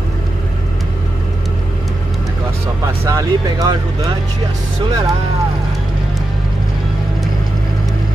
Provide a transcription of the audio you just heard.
O negócio é só passar ali, pegar o ajudante e acelerar.